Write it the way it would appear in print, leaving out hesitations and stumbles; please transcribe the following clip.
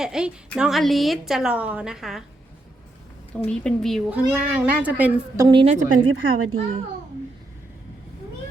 เอ้ยน้องอลิสจะรอนะคะ ตรงนี้เป็นวิวข้างล่างน่าจะเป็นตรงนี้น่าจะเป็นวิภาวดี